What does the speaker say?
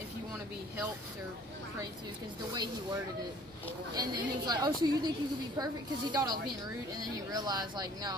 If you want to be helped or prayed to, because the way he worded it. And then he was like, oh, so you think you could be perfect? Because he thought I was being rude, and then he realized, like, no,